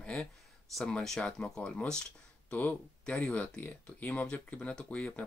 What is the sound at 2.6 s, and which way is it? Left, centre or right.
Speech, centre.